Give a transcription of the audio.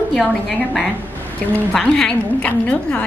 Vô này nha các bạn, chừng khoảng 2 muỗng canh nước thôi.